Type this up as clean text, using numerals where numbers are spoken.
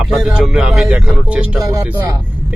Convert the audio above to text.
আপনাদের জন্য আমি দেখানোর চেষ্টা করতেছি।